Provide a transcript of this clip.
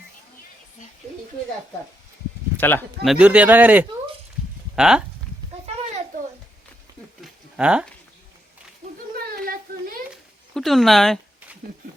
चला, नदीवरती येता का रे? हा. कसा म्हणतो? हा. कुठून बनवला तुम्ही? कुठून नाही.